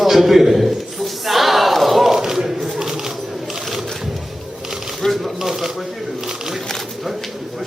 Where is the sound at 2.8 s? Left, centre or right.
Centre.